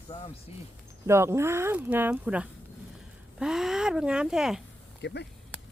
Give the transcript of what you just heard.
สามสี่ ดอกงามงามคุณอ่ะ ปาดว่างามแท้ เก็บไหม